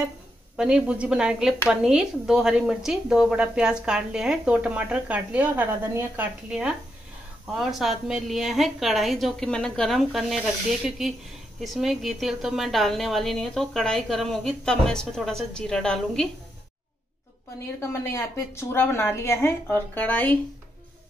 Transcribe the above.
पनीर भुर्जी बनाने के लिए पनीर, 2 हरी मिर्ची, 2 बड़ा प्याज काट लिया है, 2 टमाटर काट लिया और हरा धनिया काट लिया है। और साथ में लिया है कढ़ाई, जो कि मैंने गरम करने रख दी है, क्योंकि इसमें घी तेल तो मैं डालने वाली नहीं हूँ। तो कढ़ाई गर्म होगी तब मैं इसमें थोड़ा सा जीरा डालूंगी। तो पनीर का मैंने यहाँ पे चूरा बना लिया है और कढ़ाई।